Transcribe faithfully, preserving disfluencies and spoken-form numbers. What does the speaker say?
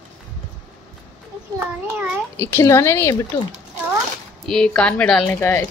खिलौने ये खिलौने नहीं है बिट्टू, तो? ये कान में डालने का है।